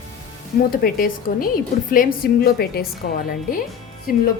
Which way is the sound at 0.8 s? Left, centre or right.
Left.